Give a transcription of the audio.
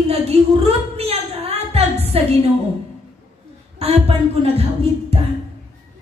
Nga gihurot niya hatag sa Ginoo. Apan ko naghawid ta.